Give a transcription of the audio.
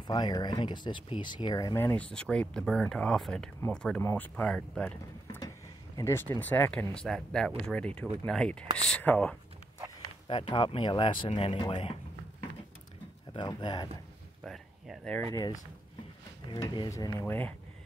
Fire. I think it's this piece here. I managed to scrape the burnt off it for the most part, but in just in seconds that was ready to ignite. So that taught me a lesson anyway about that. But yeah, there it is. There it is anyway.